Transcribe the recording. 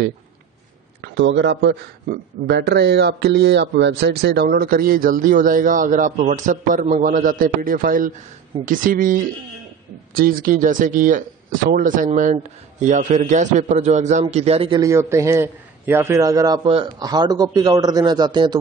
तो अगर आप बेटर रहेगा आपके लिए, आप वेबसाइट से डाउनलोड करिए, जल्दी हो जाएगा। अगर आप व्हाट्सएप पर मंगवाना चाहते हैं पीडीएफ फाइल किसी भी चीज़ की, जैसे कि सोल्ड असाइनमेंट या फिर गैस पेपर जो एग्ज़ाम की तैयारी के लिए होते हैं, या फिर अगर आप हार्ड कॉपी का ऑर्डर देना चाहते हैं तो।